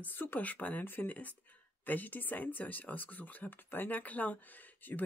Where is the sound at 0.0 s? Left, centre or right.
Left.